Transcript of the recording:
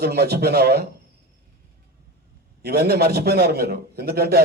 మర్చిపోయినావా? ఇవన్నీ మర్చిపోయినారు మీరు. ఎందుకంటే.